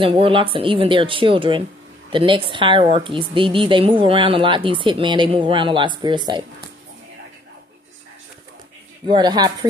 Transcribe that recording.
And warlocks and even their children. The next hierarchies. They move around a lot. These hitmen, they move around a lot, Spirit say. You are the high priest.